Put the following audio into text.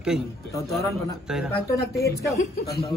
Okay. Tawtaran pa na. Tayo na. Kanto nagtiits ka.